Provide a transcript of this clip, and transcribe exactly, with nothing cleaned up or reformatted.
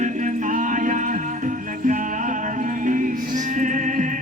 માયા લગાડી.